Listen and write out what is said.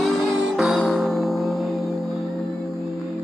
(no speech)